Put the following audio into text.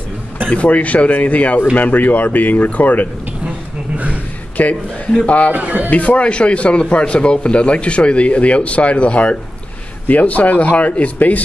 Before you shout anything out, remember you are being recorded. Okay, before I show you some of the parts I've opened, I'd like to show you the outside of the heart. The outside of the heart is basically